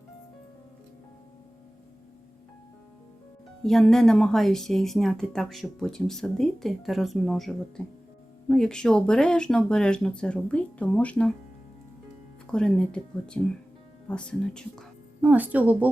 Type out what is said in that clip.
Я не намагаюся їх зняти так, щоб потім садити та розмножувати. Ну, якщо обережно, обережно це робити, то можна вкоренити потім пасиночок. Ну, а з цього боку